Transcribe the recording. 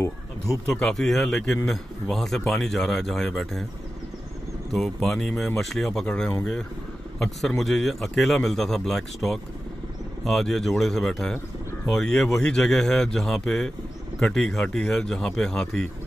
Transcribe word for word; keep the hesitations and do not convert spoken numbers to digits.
धूप तो काफ़ी है, लेकिन वहाँ से पानी जा रहा है जहाँ ये बैठे हैं, तो पानी में मछलियाँ पकड़ रहे होंगे। अक्सर मुझे ये अकेला मिलता था ब्लैक स्टॉक, आज ये जोड़े से बैठा है। और ये वही जगह है जहाँ पे कटी घाटी है, जहाँ पे हाथी।